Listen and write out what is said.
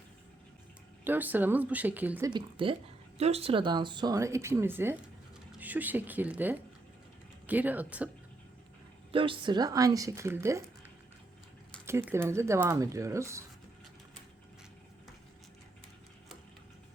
4 sıramız bu şekilde bitti. 4 sıradan sonra ipimizi şu şekilde geri atıp 4 sıra aynı şekilde kilitlememize devam ediyoruz.